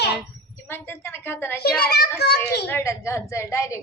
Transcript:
ते म्हणतात का ना, खाताना जेवायचं नसतं, नरड्यात घात जाय डायरेक्ट.